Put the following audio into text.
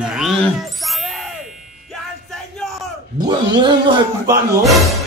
Bueno, no.